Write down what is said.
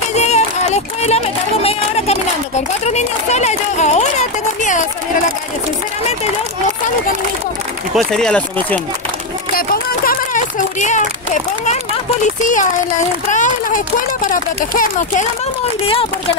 Que llegan a la escuela me tardo media hora caminando. Con cuatro niños sola, yo ahora tengo miedo de salir a la calle. Sinceramente, yo no salgo con mis hijos. ¿Y cuál sería la solución? Que pongan cámaras de seguridad, que pongan más policía en las entradas de las escuelas para protegernos, que haya más movilidad, porque